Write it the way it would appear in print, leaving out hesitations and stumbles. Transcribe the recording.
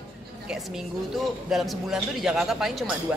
Kayak seminggu tuh, dalam sebulan tuh di Jakarta paling cuma 2.